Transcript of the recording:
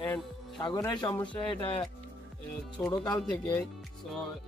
সাগরের সমস্যা এটা ছোটকাল থেকে। সো।